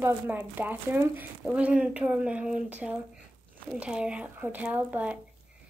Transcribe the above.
Of my bathroom. It wasn't a tour of my hotel, entire hotel, but.